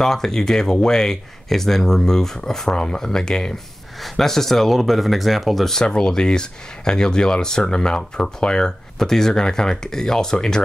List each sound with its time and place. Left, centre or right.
0.0 s speech: centre